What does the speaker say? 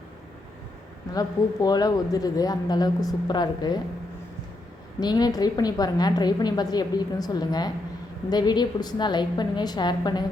நல்லா பூ போல் உதிருது, அந்த அளவுக்கு சூப்பராக இருக்குது. நீங்களே ட்ரை பண்ணி பாருங்கள். ட்ரை பண்ணி பார்த்துட்டு எப்படி இருக்குன்னு சொல்லுங்கள். இந்த வீடியோ பிடிச்சிருந்தா லைக் பண்ணுங்கள், ஷேர் பண்ணுங்கள்.